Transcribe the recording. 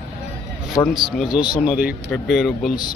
Friends, మీరు చూస్తున్నది Pebbair bulls.